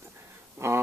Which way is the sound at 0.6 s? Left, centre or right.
Right.